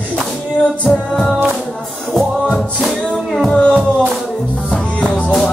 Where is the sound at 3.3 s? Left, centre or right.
Centre.